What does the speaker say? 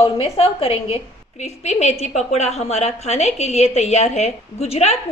Bowl में सर्व करेंगे। Crispy मेथी पकौड़ा हमारा खाने के लिए तैयार है। गुजरात।